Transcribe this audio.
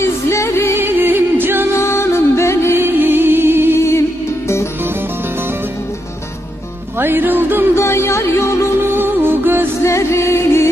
İzlerim cananım benim. Ayrıldım da yar yolunu gözlerim.